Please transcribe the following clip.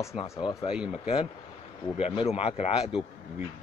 مصنع، سواء في اي مكان، وبيعملوا معاك العقد.